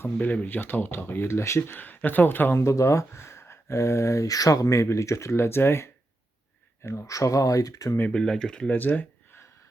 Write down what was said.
Baxın, belə bir yataq otağı yerləşir. Yataq otağında da uşaq mebeli götürüləcək. Yəni uşağa aid bütün mebellər götürüləcək.